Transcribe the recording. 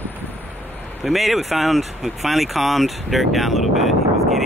We made it. We finally calmed Dirk down a little bit. He was getting